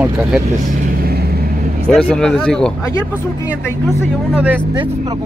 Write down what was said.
Molcajetes. Por eso no les digo. Ayer pasó un cliente, incluso llevó uno de estos, pero con